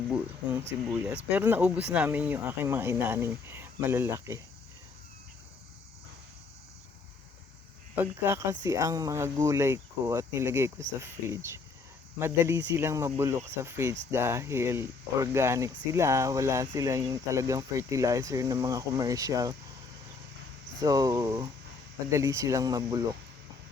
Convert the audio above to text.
Kong sibuyas. Pero naubos namin yung aking mga inaning malalaki. Pagka kasi ang mga gulay ko at nilagay ko sa fridge, madali silang mabulok sa fridge dahil organic sila, wala sila yung talagang fertilizer ng mga commercial. So, madali silang mabulok.